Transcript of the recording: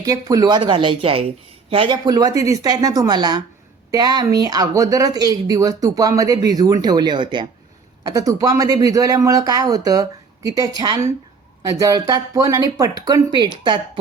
एक एक फुलवात घालायची आहे. ह्या ज्या फुलवाती दिसत आहेत ना तुम्हाला, त्या मी अगोदरच एक दिवस तुपामध्ये भिजवून ठेवल्या होत्या. आता तुपामध्ये भिजवल्यामुळं काय होतं की त्या छान जळतात पण आणि पटकन पेटतात.